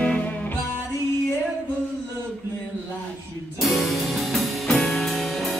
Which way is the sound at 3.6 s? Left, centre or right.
Centre.